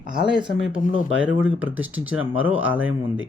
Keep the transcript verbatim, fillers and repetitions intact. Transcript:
ఆలయ సమీపంలో భైరవుడికి ప్రతిష్ఠించిన మరో ఆలయం ఉంది.